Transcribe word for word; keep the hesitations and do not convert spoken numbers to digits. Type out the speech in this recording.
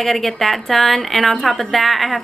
I gotta get that done, and on top of that, I have